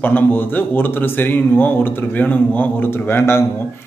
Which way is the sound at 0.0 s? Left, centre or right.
Left.